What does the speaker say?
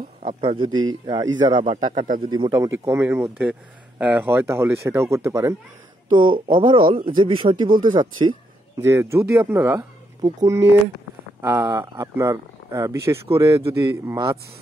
আপনার যদি ইজারা বা টাকাটা যদি মোটামুটি কমের মধ্যে হয় তাহলে সেটাও করতে পারেন। তো ওভারঅল যে বিষয়টি বলতে চাচ্ছি যে যদি আপনারা পুকুর নিয়ে আপনার বিশেষ করে যদি মাছ